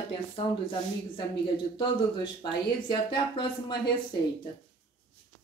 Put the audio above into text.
Atenção dos amigos e amigas de todos os países e até a próxima receita.